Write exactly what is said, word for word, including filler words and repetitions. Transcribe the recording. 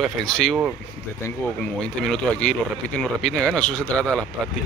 Defensivo, les tengo como veinte minutos aquí, lo repiten, lo repiten. Bueno, eso se trata de las prácticas.